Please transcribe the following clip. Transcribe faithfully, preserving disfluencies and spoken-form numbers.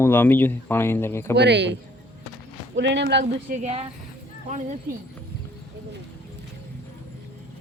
લાંબી ગયું છે પાણીની અંદર, કંઈ ખબર નહીં પડતી. ઓલેને એમ લાગતું છે કે આ પાણી નથી.